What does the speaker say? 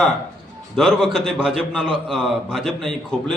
દર વખતે ભાજપના અહીં ખોબલે.